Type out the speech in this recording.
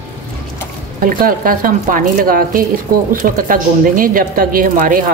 हल्का हल्का सा हम पानी लगा के इसको उस वक्त तक गूंदेंगे जब तक ये हमारे।